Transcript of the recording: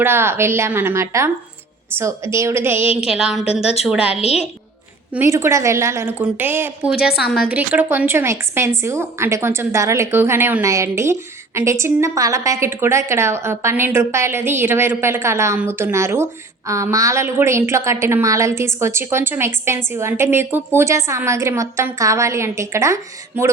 కూడా వెళ్ళామన్నమాట. సో దేవుడి దయ ఇంకెలా ఉంటుందో చూడాలి. మీరు కూడా వెళ్ళాలనుకుంటే పూజా సామాగ్రి ఇక్కడ కొంచెం ఎక్స్పెన్సివ్, అంటే కొంచెం ధరలు ఎక్కువగానే ఉన్నాయండి. అంటే చిన్న పాల ప్యాకెట్ కూడా ఇక్కడ 12 రూపాయలది 20 రూపాయలకి అలా అమ్ముతున్నారు. మాలలు కూడా ఇంట్లో కట్టిన మాలలు తీసుకొచ్చి కొంచెం ఎక్స్పెన్సివ్. అంటే మీకు పూజా సామాగ్రి మొత్తం కావాలి అంటే ఇక్కడ 3.